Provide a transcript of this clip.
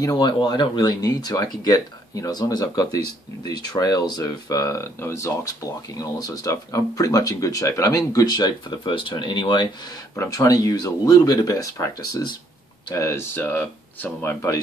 You know what? Well, I don't really need to. I could get, you know, as long as I've got these trails of Zox blocking and all this sort of stuff, I'm pretty much in good shape. And I'm in good shape for the first turn anyway, but I'm trying to use a little bit of best practices, as some of my buddies.